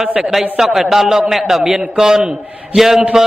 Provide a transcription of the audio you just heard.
សេចក្តីសុខឲ្យដល់លោកអ្នកដ៏មានគុណ។ យើងធ្វើ